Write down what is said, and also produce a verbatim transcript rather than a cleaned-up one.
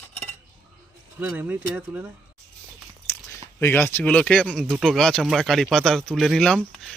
তুলে নে, এমনি টেনে তুলে নে। ওই গাছগুলোকে, দুটো গাছ আমরা কারি পাতার তুলে নিলাম।